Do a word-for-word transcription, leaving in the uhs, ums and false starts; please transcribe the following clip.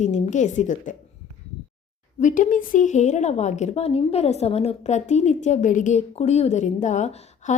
ನಿಮಗೆ ಸಿಗುತ್ತೆ. Vitamin C ಹೇರಳವಾಗಿರುವ ನಿಂಬೆ ರಸವನ್ನು ಪ್ರತಿನಿತ್ಯ ಬೆಳಿಗ್ಗೆ ಕುಡಿಯುವುದರಿಂದ.